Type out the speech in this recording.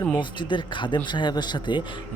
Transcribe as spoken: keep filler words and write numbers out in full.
মসজিদের খাদেম সাহেবের সাথে।